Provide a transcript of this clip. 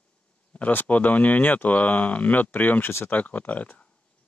Расплода у нее нету, а мед приемщицы так хватает.